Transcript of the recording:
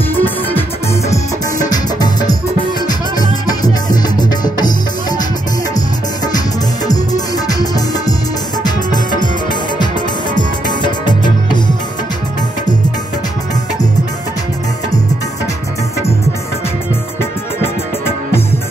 (no speech)